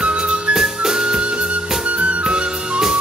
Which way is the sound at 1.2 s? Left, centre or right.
Right.